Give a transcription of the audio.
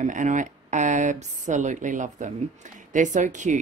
And I absolutely love them. They're so cute.